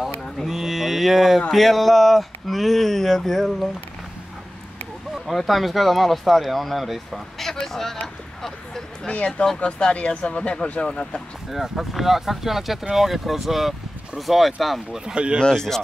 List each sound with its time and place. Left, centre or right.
0.5 s speech: centre
5.2 s speech: centre
7.6 s speech: centre
8.4 s vehicle: centre
9.0 s speech: left
11.5 s speech: centre
15.1 s speech: right
15.5 s speech: centre